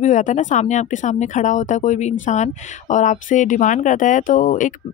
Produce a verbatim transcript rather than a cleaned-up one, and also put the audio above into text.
भी हो जाता है ना, सामने आपके सामने खड़ा होता है कोई भी इंसान और आपसे डिमांड करता है तो एक।